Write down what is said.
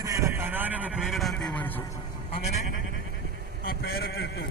Canaan എന്ന് പേരിടാൻ തീരുമാനിച്ചു. അങ്ങനെ ആ പേരൊക്കെ ഇട്ടു.